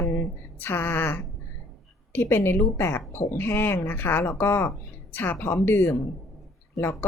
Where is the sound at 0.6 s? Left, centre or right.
Left.